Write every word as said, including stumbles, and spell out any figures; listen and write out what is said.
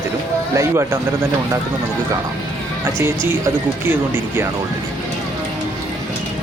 തരും. ലൈവായിട്ട് അന്നേരം തന്നെ ഉണ്ടാക്കുന്നത് നമുക്ക് കാണാം. ആ ചേച്ചി അത് കുക്ക് ചെയ്തുകൊണ്ടിരിക്കുകയാണ് ഓൾറെഡി.